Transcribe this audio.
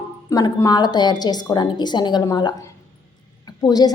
మనకు మాల తయారు చేసుకోవడానికి శనగల మాల. పూజ.